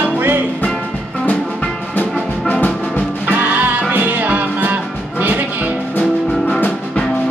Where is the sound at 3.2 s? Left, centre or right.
Right.